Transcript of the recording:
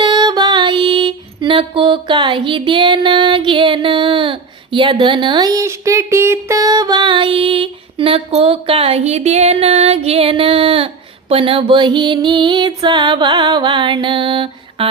बाई नको काही देण घेण, या धन इस्टेटीत बाई नको काही देण घेण, पण बहिणीचा भावान.